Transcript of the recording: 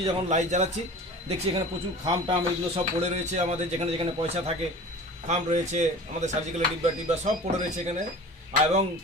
যখন লাইট জ্বালাচ্ছি, দেখছি এখানে প্রচুর খাম টাম এগুলো সব পড়ে রয়েছে। আমাদের যেখানে যেখানে পয়সা থাকে খাম রয়েছে, আমাদের সার্জিক্যালের ডিব্বা টিব্বা সব পড়ে রয়েছে এখানে। এবং